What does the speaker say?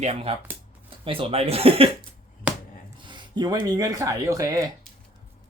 แดมครับ ไม่สนอะไรเลย ฮิวไม่มีเงื่อนไข โอเค